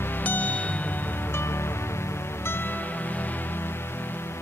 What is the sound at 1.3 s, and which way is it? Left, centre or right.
Music, left.